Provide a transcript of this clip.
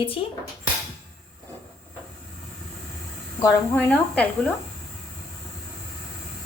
দিয়েছি। গরম হয়ে নাও তেলগুলো।